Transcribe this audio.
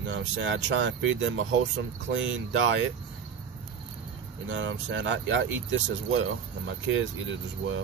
You know what I'm saying? I try and feed them a wholesome, clean diet. You know what I'm saying? I eat this as well, and my kids eat it as well.